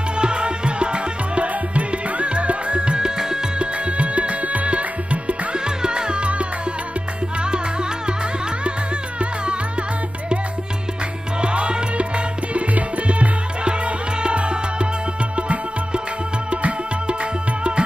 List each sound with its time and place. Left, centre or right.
0.2 s music: right
5.5 s music: right
11.4 s music: right
14.2 s music: right